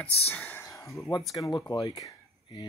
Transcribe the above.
That's what it's going to look like.